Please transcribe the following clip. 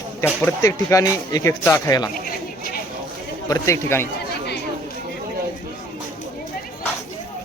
त्या प्रत्येक ठिकाणी एक एक चाक आहे याला, प्रत्येक ठिकाणी.